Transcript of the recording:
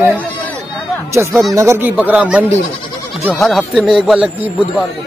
जसवंत नगर की बकरा मंडी में, जो हर हफ्ते में एक बार लगती है बुधवार को।